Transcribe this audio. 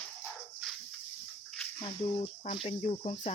มาดูความเป็นอยู่ของส